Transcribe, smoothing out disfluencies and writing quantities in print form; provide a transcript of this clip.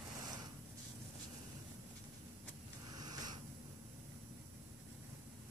(no speech)